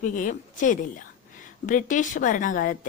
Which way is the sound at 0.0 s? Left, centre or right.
Left.